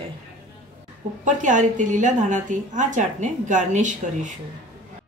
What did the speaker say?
ઉપરથી આ રીતે લીલા ધાણાથી આ ચાટને ગાર્નિશ કરીશું.